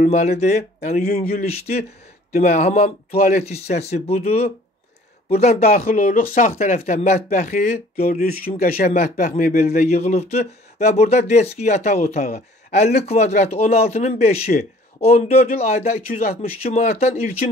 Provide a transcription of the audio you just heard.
Görülməlidir. Yəni yüngül işdir. Demək, hamam tualet hissəsi budur. Buradan daxil oluruq. Sağ tərəfdə mətbəxi, gördüyünüz kimi qəşəng mətbəx mebeli də yığılıbdır və burada detski yataq otağı. 50 kvadrat 16-nın 5-i, 14 il ayda 262 manatdan ilkin.